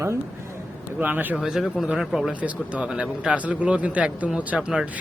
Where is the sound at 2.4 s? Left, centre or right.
Centre.